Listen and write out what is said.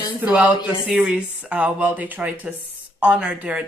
Throughout the series, while they try to honor their